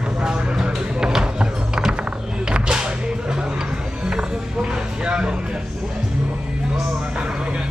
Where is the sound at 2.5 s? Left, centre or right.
Centre.